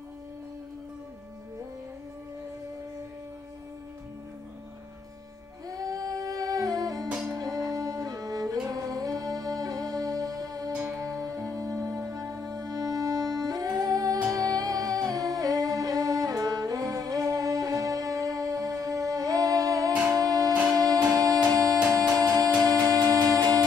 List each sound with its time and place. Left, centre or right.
5.8 s music: right
7.1 s music: centre
7.3 s music: right
10.7 s music: right
11.0 s music: right